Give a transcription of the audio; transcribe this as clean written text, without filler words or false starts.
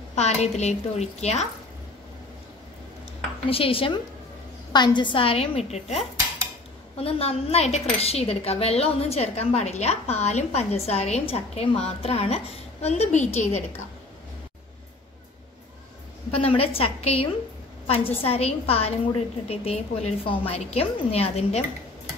പാൽ ഇതിലേക്ക് ഒഴിക്കുക. അതിനുശേഷം പഞ്ചസാരയും ഇട്ടിട്ട് ഒന്ന് നന്നായിട്ട് ക്രഷ് ചെയ്തെടുക്കുക. വെള്ളമൊന്നും ചേർക്കാൻ പാടില്ല. പാലും പഞ്ചസാരയും ചക്കയും മാത്രമാണ്. ഒന്ന് ബീറ്റ് ചെയ്തെടുക്കാം. അപ്പം നമ്മുടെ ചക്കയും പഞ്ചസാരയും പാലും കൂടി ഇട്ടിട്ട് ഇതേപോലൊരു ഫോമായിരിക്കും. ഇനി അതിന്റെ